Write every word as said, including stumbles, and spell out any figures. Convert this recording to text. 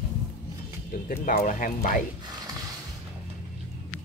Đường kính bầu là hai mươi bảy.